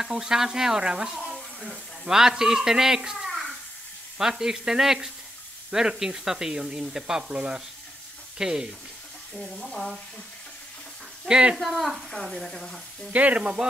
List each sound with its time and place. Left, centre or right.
0.0 s speech: centre
1.1 s a sound: centre
2.0 s a child's voice: centre
9.3 s speech: centre
11.2 s speech: centre
11.5 s stir: centre
13.1 s speech: right
13.4 s speech: centre